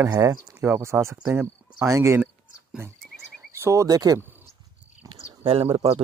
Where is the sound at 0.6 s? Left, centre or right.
Right.